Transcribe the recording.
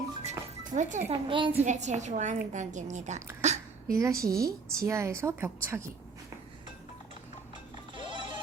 두 번째 단계는 제가 제일 좋아하는 단계입니다. 1-2 지하에서 벽차기.